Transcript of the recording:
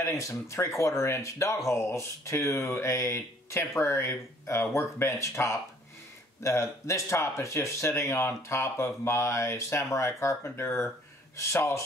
Adding some 3/4 inch dog holes to a temporary workbench top. This top is just sitting on top of my Samurai Carpenter saw.